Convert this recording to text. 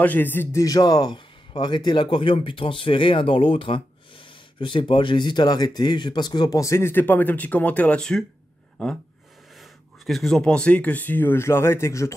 J'hésite déjà à arrêter l'aquarium puis transférer un dans l'autre. Hein. Je sais pas, j'hésite à l'arrêter. Je sais pas ce que vous en pensez. N'hésitez pas à mettre un petit commentaire là-dessus. Hein. Qu'est-ce que vous en pensez que si je l'arrête et que je